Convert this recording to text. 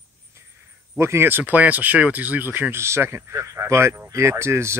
Looking at some plants, I'll show you what these leaves look here in just a second. But it is